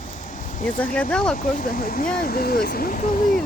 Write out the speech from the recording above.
Я заглядала кожного дня і дивилася, ну коли.